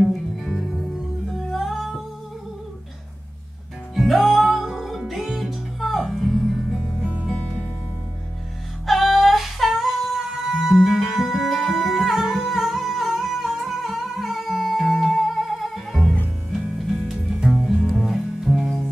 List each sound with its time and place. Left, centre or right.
0.1 s music: centre
0.6 s music: centre
3.9 s music: centre
7.3 s music: centre
8.8 s music: centre